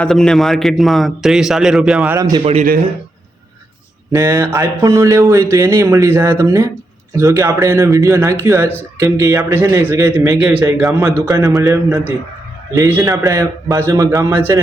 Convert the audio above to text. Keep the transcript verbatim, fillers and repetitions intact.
આ તમને માર્કેટમાં ત્રીસ ચાલીસ રૂપિયામાં આરામથી પડી રહે. ને આઈફોનનું લેવું હોય તો એને મળી જાય તમને. જો કે આપણે એનો વિડીયો નાખ્યો આજ, કેમ કે એ આપણે છે ને એક જગ્યાએથી મેગાવી છે, એ ગામમાં દુકાને મળે એમ નથી. એટલે એ છે ને આપણે બાજુમાં ગામમાં છે ને.